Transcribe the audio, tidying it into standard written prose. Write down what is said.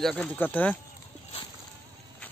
जाके दिक्कत है।